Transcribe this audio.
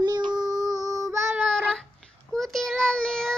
Bararah. Qutilal.